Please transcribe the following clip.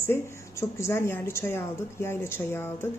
Çok güzel yerli çay aldık. Yayla çayı aldık.